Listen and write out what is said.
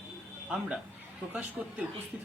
আমরা প্রকাশ করতে উপস্থিত।